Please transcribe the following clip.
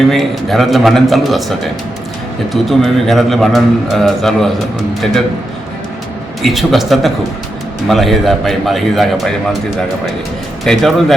मी घरातलं भांडण चालूच असतं. ते ते तू तू मी मी घरातलं भांडण चालू असतं, पण त्याच्यात इच्छुक असतात ना खूप, मला हे जागा पाहिजे, मला ही जागा पाहिजे, मला ती जागा पाहिजे, त्याच्यावरून.